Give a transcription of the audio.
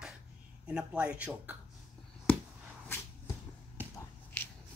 And apply a choke.